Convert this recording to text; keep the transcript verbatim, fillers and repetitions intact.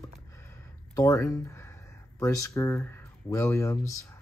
Thornton, Brisker, Williams,